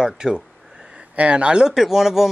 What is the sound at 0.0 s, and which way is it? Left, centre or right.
Speech, centre.